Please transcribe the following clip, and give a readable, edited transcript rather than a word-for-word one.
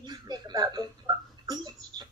You think about the